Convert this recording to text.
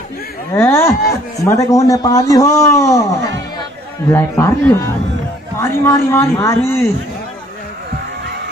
ए मैं कहूँ नेपाली हो। लाइन मार लियो। मारी मारी मारी मारी।